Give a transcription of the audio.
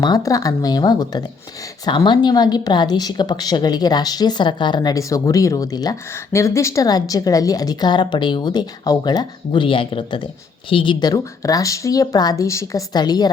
ಮಾತ್ರ ಅನ್ವಯವಾಗುತ್ತದೆ. ಸಾಮಾನ್ಯವಾಗಿ ಪ್ರಾದೇಶಿಕ ಪಕ್ಷಗಳಿಗೆ ರಾಷ್ಟ್ರೀಯ ಸರ್ಕಾರ ನಡೆಸುವ ಗುರಿ ಇರುವುದಿಲ್ಲ. ನಿರ್ದಿಷ್ಟ ರಾಜ್ಯಗಳಲ್ಲಿ ಅಧಿಕಾರ ಪಡೆಯುವುದೇ ಅವುಗಳ ಗುರಿಯಾಗಿರುತ್ತದೆ. ಹೀಗಿದ್ದರೂ ರಾಷ್ಟ್ರೀಯ, ಪ್ರಾದೇಶಿಕ, ಸ್ಥಳೀಯ.